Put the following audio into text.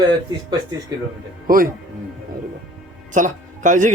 30-35 kilometre. होय, अरे वा. चला, काळजी.